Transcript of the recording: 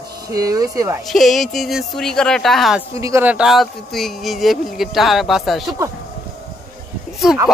সে হইছে ভাই, সেই হইছে যে চুরি করা টাহা, চুরি করা টাহা, তুই যে ফিলকে টাহা বাঁচাস। চুপ কর। চুপ।